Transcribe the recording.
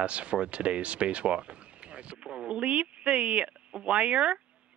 For today's spacewalk. Leave the wire.